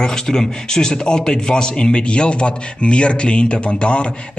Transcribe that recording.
Stroom soos dit altyd was en met heelwat meer kliënte, want daar